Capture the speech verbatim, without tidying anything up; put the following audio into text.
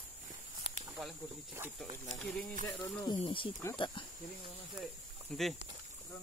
Paling kursi siji tok wis. Kiringi sik rono. Ini sitok. Kiring rono sik. Endi?